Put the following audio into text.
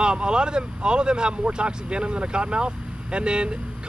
A lot of them, all of them have more toxic venom than a cottonmouth, and then